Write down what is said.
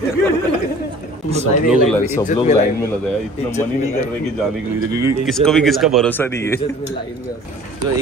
सब लोग लाइन में लगे हैं, इतना मन ही नहीं कर रहा कि जाने के लिए, क्योंकि किसको भी किसका भरोसा नहीं है।